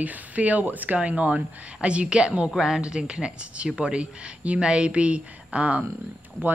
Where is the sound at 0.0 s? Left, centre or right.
Right.